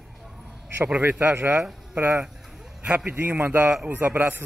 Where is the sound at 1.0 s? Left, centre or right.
Right.